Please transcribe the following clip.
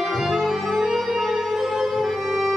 (no speech)